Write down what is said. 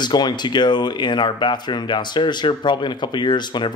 Is going to go in our bathroom downstairs here probably in a couple years whenever